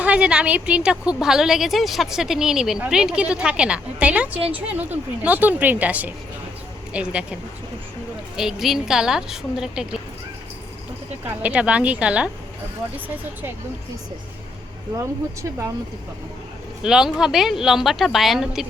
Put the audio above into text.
হয় যে না, আমি এই প্রিন্টটা খুব ভালো লেগেছে, সাথে সাথে নিয়ে নেবেন। প্রিন্ট কিন্তু থাকে না, তাই না? চেঞ্জ হয়ে নতুন প্রিন্ট। নতুন প্রিন্ট আসে। এই যে দেখেন, এই গ্রিন কালার, সুন্দর একটা গ্রিন। প্রতিটা কালার। এটা বাঙ্গি কালার। আর বডি সাইজ হচ্ছে একদম free size, long হচ্ছে 52-53। লং হবে লম্বাটা 52।